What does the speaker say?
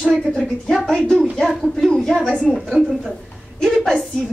Человек, который говорит: я пойду, я куплю, я возьму, трын-тын-тын. Или пассивный.